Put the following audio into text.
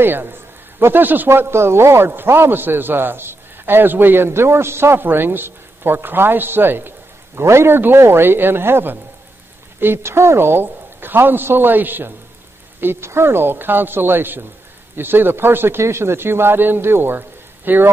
But this is what the Lord promises us as we endure sufferings for Christ's sake. Greater glory in heaven. Eternal consolation. Eternal consolation. You see, the persecution that you might endure here